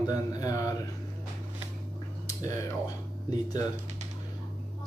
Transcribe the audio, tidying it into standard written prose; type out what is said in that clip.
Den är ja, lite.